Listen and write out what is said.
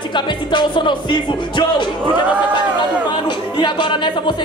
De cabeça, então eu sou nocivo. Joe, porque você tá ligado, mano. E agora nessa você.